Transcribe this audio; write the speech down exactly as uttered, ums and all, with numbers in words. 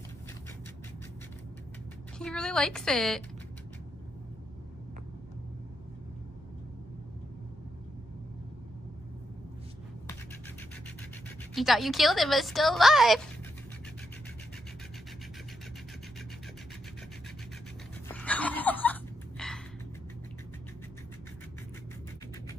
He really likes it. You thought you killed him, but it's still alive.